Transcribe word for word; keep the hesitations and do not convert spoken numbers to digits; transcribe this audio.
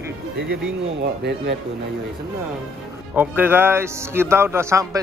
Jadi dia bingung kok lihat, lihat tuh Nayoy senang. Oke guys, kita udah sampai.